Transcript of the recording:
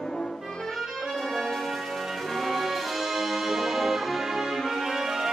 (no speech)